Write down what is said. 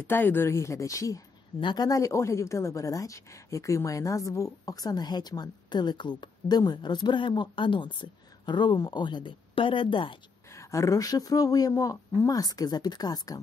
Вітаю, дорогі глядачі, на каналі оглядів телепередач, який має назву Оксана Гетьман Телеклуб, де ми розбираємо анонси, робимо огляди передач, розшифровуємо маски за підказками.